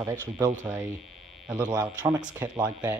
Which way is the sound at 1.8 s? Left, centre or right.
Centre.